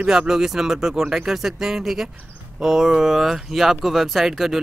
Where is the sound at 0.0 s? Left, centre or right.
Centre.